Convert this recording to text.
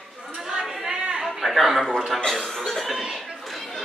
I can't remember what time I was supposed to finish.